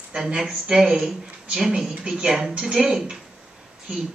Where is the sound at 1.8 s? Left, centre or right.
Centre.